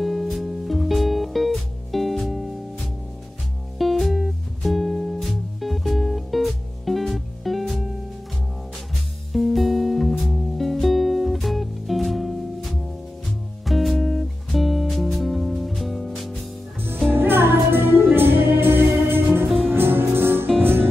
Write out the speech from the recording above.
Driving me.